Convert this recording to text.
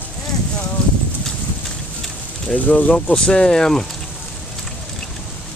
There it goes. There goes Uncle Sam.